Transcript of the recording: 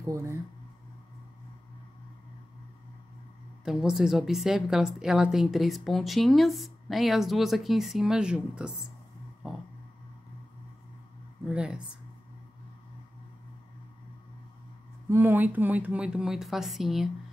Né? Então, vocês observem que ela tem três pontinhas, né? E as duas aqui em cima juntas, ó. Olha essa. Muito, muito, muito, muito facinha.